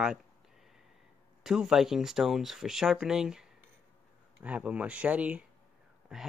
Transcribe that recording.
Got 2 Viking stones for sharpening. I have a machete. I